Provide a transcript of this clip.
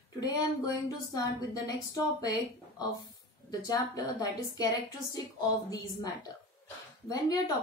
Today I am going to start with the next topic of the chapter, that is characteristic of these matter. When we are talking